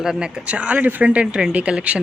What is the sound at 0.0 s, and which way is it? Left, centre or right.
Speech, centre.